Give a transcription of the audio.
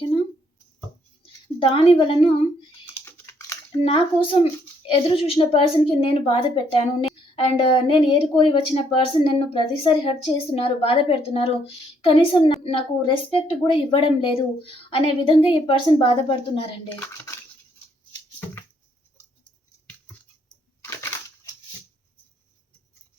ఓకేనా? దాని వలన నా కోసం ఎదురు చూసిన పర్సన్కి నేను బాధ పెట్టాను. అండ్ నేను ఏరుకోరి వచ్చిన పర్సన్ నన్ను ప్రతిసారి హర్ట్ చేస్తున్నారు, బాధ పెడుతున్నారు, కనీసం నాకు రెస్పెక్ట్ కూడా ఇవ్వడం లేదు అనే విధంగా ఈ పర్సన్ బాధపడుతున్నారండి.